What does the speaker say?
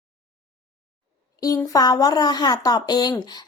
อิงฟ้าวราหะตอบเอง